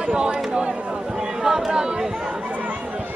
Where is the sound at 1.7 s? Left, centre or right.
Right.